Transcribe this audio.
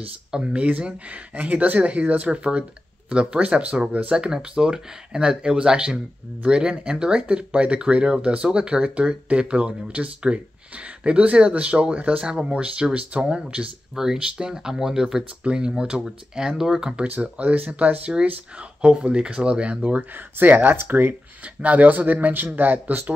Is amazing. And he does say that he does prefer the first episode over the second episode, and that it was actually written and directed by the creator of the Ahsoka character, Dave Filoni, which is great. They do say that the show does have a more serious tone, which is very interesting. I'm wondering if it's leaning more towards Andor compared to the other Disney Plus series. Hopefully, because I love Andor. So yeah, that's great. Now, they also did mention that the story